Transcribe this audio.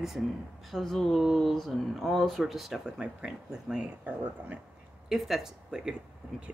And puzzles and all sorts of stuff with my print, with my artwork on it, if that's what you're into.